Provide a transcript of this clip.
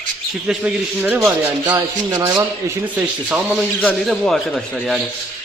Çiftleşme girişimleri var yani. Daha şimdiden hayvan eşini seçti. Salmanın güzelliği de bu arkadaşlar yani.